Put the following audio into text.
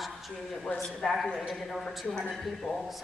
June it was evacuated and over 200 people.